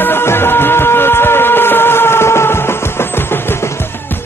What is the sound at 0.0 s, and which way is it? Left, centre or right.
Music, left.